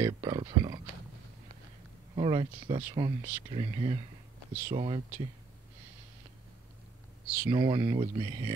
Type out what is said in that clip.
Alfanor. Alright, that's one screen here. It's so empty. There's no one with me here.